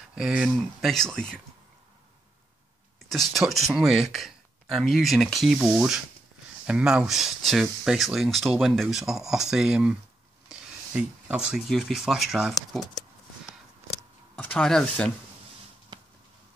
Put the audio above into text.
And basically, this touch doesn't work. I'm using a keyboard and mouse to basically install Windows off the obviously USB flash drive, but I've tried everything.